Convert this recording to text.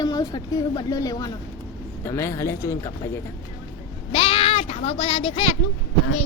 મારું છટક્યું છે, બદલો લેવાનો. તમે હલે ચોઈને કપ્પા જતા. બે ધાબા પર આ દેખાય આટલું. હા. અહીંયા.